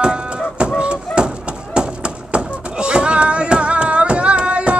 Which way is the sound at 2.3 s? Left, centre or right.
Right.